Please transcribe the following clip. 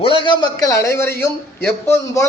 உலக மக்கள் அனைவரையும் எப்போதும் போல.